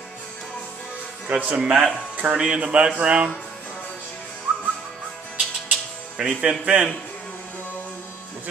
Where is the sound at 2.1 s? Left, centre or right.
Right.